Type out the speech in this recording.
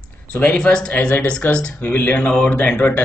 So very first, as I discussed, we will learn about the Android.